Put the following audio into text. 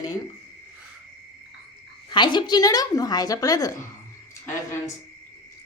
Hi చెప్పు చిన్నాడు, నువ్వు హాయ్ చెప్పలేదు. Hi friends.